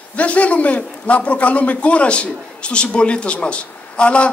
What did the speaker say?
Δεν θέλουμε να προκαλούμε κούραση στους συμπολίτες μας, αλλά